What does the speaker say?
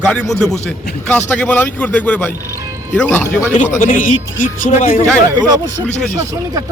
গাড়ির মধ্যে বসে কাজটাকে বলে আমি কি করে দেখবো রে ভাই? এরকম আজে বাজে কথা। মানে ইট ছোড়া বা এরকম। যাই হোক, ওরা পুলিশকে জিজ্ঞেস করো। প্রশাসনিক একটা।